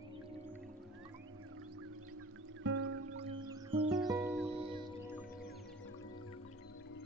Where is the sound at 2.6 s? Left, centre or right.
Right.